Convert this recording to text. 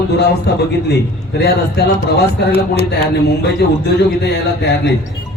दुरावस्था बघितली तर या रस्त्याला प्रवास करायला कोणी तयार नाही. मुंबईचे उद्योजक इथे यायला तयार नाहीत.